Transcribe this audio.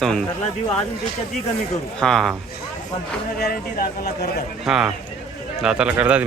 सरला देऊ, अजून त्याच्यातही कमी करू. हां हां संपूर्ण गॅरंटी दाताला करतात. हां, दाताला करतात.